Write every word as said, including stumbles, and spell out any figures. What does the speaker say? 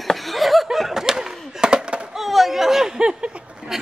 Oh my god.